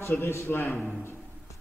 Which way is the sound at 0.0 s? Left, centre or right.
Left.